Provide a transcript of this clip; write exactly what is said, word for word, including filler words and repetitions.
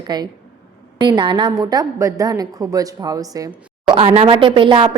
શકાય. નાના મોટા બધાને ખૂબ જ ભાવશે. તો આના માટે પહેલાં આપણે.